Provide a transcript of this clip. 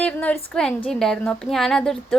ഇരുന്ന ഒരു സ്ക്രഞ്ചി ഉണ്ടായിരുന്നു. അപ്പോൾ ഞാനത് എടുത്തു.